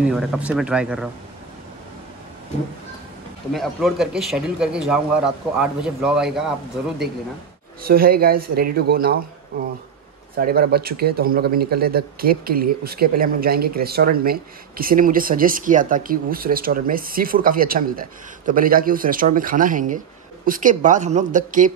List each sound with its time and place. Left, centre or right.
0.0 s speech: centre
3.5 s speech: centre
7.8 s a man's voice: right
10.3 s a man's voice: right